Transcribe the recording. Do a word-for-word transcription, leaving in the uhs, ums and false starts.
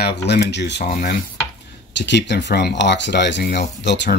Have lemon juice on them to keep them from oxidizing. They'll, they'll turn.